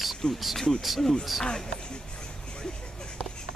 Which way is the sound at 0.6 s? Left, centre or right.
Centre.